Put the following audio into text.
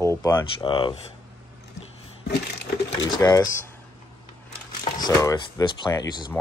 Whole bunch of these guys. So if this plant uses more